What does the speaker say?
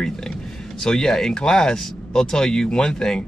Everything. So yeah, in class, they'll tell you one thing.